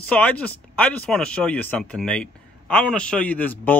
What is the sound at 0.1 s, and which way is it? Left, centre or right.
A man's voice, centre.